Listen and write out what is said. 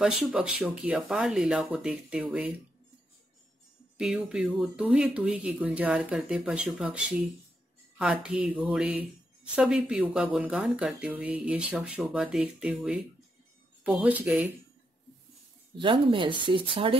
पशु पक्षियों की अपार लीला को देखते हुए पीयू पीहू तुही तुही की गुंजार करते पशु पक्षी, हाथी, घोड़े सभी पीयू का गुणगान करते हुए ये सब शोभा देखते हुए पहुंच गए। रंग महल से साढ़े।